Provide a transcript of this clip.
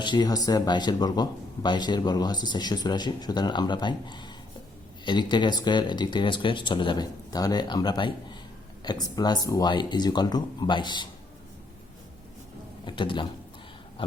হচ্ছে 22-এর বর্গ, 22-এর বর্গ হচ্ছে 484। সুতরাং আমরা পাই, এদিক থেকে স্কোয়ার, এদিক থেকে স্কোয়ার চলে যাবে, তাহলে আমরা পাই x plus y is equal to 22। একটা দিলাম।